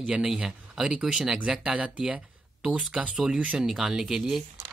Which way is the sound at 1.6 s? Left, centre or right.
Right.